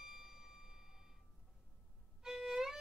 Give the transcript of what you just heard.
(no speech)